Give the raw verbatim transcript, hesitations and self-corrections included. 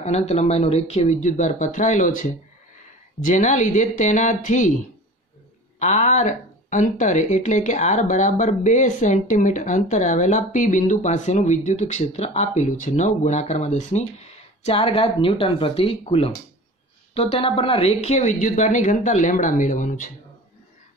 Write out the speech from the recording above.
અનંત લંબાઈનો રેખીય વિદ્યુતભાર પથરાયેલો છે, જેના લીધે તેનાથી આર અંતરે, એટલે કે આર બરાબર બે સેન્ટીમીટર અંતરે આવેલા પી બિંદુ પાસેનું વિદ્યુત ક્ષેત્ર આપેલું છે નવ ગુણાકારમાં દસની ચાર ઘાત ન્યૂટન પ્રતિ કુલમ. તો તેના પરના રેખીય વિદ્યુતભારની ઘનતા લેમડા મેળવવાનું છે.